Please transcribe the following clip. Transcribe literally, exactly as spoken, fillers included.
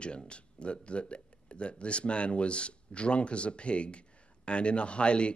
That, that, that this man was drunk as a pig and in a highly